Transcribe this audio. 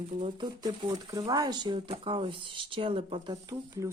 Було. Тут, типу, відкриваєш, і отака ось щелепа тату плюс.